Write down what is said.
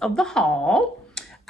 Of the haul.